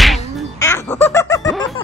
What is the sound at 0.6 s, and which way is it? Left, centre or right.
Baby laughter, centre.